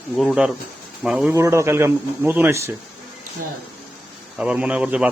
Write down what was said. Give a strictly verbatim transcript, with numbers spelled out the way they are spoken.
গরুটার মানে ওই গরুটার কালকে নতুন আসছে। হ্যাঁ। আবার মনে কর যে।